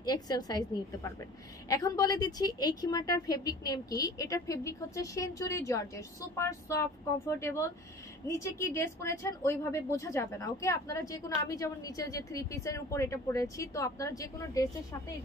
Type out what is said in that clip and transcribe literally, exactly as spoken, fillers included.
XL size নিতে পারবেন। এখন বলে দিচ্ছি এই খিমারটার ফেব্রিক নেম কি। এটার ফেব্রিক হচ্ছে century georgette, super soft, comfortable. নিচে কি ড্রেস পরেছেন ওইভাবে বোঝা যাবে না, ওকে? আপনারা যে কোনো, আমি যেমন নিচে যে থ্রি পিসের উপর এটা পরেছি, তো আপনারা যে কোনো ড্রেসের সাথে।